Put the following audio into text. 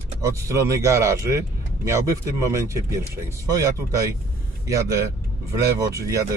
Od strony garaży miałby w tym momencie pierwszeństwo. Ja tutaj jadę w lewo, czyli jadę